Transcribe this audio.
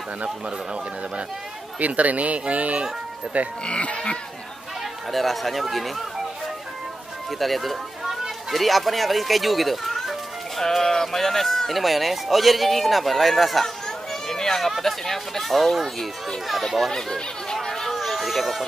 Tanah. Pinter ini teteh. Ada rasanya begini. Kita lihat dulu. Jadi apa nih, apa keju gitu? Mayones. Ini mayones. Oh, jadi kenapa? Lain rasa. Ini yang nggak pedas, ini yang pedas. Oh, gitu. Ada bawahnya, bro. Jadi kayak popcorn.